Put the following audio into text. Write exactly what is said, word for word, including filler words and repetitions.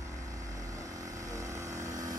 (no speech)